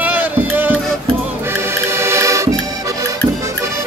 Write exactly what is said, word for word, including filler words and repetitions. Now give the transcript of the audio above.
Areia do Porto.